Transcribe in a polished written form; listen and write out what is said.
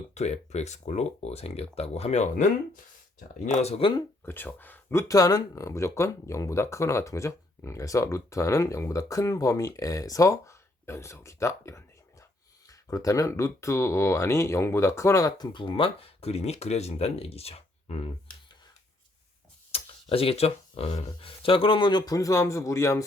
루트 fx꼴로 생겼다고 하면은 자, 이 녀석은 그렇죠. 루트 안은 무조건 0보다 크거나 같은 거죠. 그래서 루트 안은 0보다 큰 범위에서 연속이다 이런 얘기입니다. 그렇다면 루트 안이 0보다 크거나 같은 부분만 그림이 그려진다는 얘기죠. 아시겠죠? 자, 그러면 요 분수함수, 무리함수.